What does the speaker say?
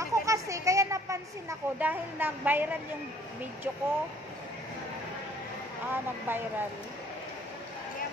Ako kasi, kaya napansin ako dahil nag-viral yung video ko. Ah, nag-viral.